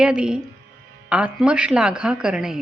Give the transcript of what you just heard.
इत्यादी आत्मश्लाघा करणे.